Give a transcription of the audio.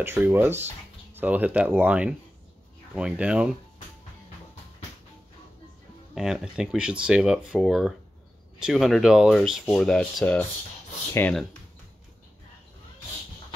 Tree was. So that'll hit that line going down. And I think we should save up for $200 for that cannon.